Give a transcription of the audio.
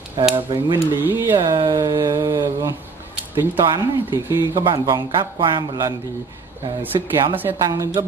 Về nguyên lý tính toán ấy, thì khi các bạn vòng cáp qua một lần thì sức kéo nó sẽ tăng lên gấp.